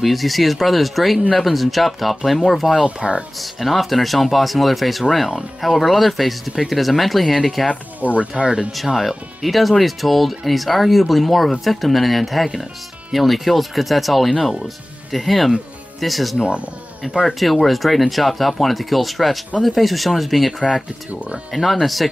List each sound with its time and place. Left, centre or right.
0.0 s speech: centre
2.7 s speech: centre
3.6 s speech: centre
8.0 s speech: right
8.7 s speech: centre
17.3 s speech: centre